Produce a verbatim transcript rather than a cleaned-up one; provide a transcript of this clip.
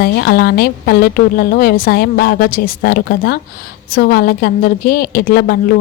అలానే పల్లెటూర్లలో వ్యవసాయం బాగా చేస్తారు కదా, సో వాళ్ళకి అందరికీ ఎడ్ల బండ్లు.